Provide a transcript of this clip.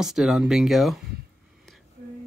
Did on bingo.